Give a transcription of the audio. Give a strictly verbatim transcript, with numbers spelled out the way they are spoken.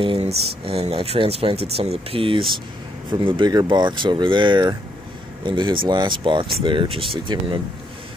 And I transplanted some of the peas from the bigger box over there into his last box there, just to give him a